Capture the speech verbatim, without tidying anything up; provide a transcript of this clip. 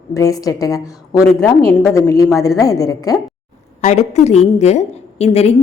பிரேஸ்லெட்டுங்க. ஒரு கிராம் எண்பது மில்லி மாதிரி தான் இது இருக்குது. அடுத்து ரிங்கு. இந்த ரிங்.